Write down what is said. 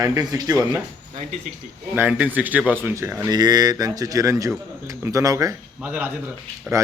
1961 ना? 1960. 1960पासूनचे. आणि हे त्यांचे चिरंजीव. तुमचं नाव काय? माझं राजेंद्र.